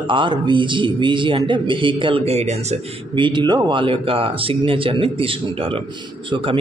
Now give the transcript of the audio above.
Or VG, VG అంటే vehicle guidance, వీటిలో వాళ్ళ యొక్క సిగ్నేచర్ని తీసుకుంటారు. So coming.